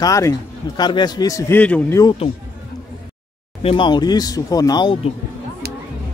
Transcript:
Karen, o cara viesse ver esse vídeo, o Newton, Maurício, Ronaldo.